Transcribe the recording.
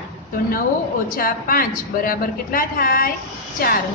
તો 9 ઓછા 5 બરાબર કેટલા થાય? 4.